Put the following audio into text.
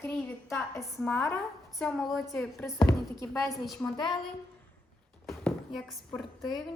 Крівіт та Есмара. В цьому лоті присутні такі безліч моделей, як спортивні.